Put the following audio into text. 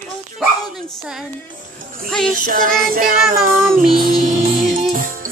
Oh, golden sun, please shine down on me.